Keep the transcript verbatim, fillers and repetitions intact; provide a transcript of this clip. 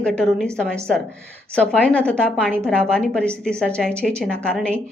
ગટરોની સમયસર સફાઈ ન થતાં પાણી ભરાવાની પરિસ્થિતિ સર્જાય છે, જેના કારણે.